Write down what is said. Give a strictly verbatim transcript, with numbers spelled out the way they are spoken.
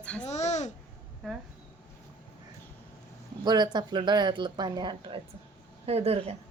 हसते. हा? बळच आपलं डोळ्यातलं पाणी आटवायचं. होय दुर्गा.